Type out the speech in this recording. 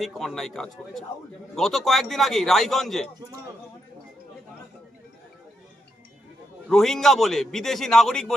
অন্যায় কাজ করেছে। গত কয়েকদিন আগেই রায়গঞ্জে রোহিঙ্গা বলে, বিদেশি নাগরিক।